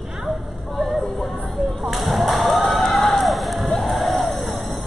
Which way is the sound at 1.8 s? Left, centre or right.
Centre.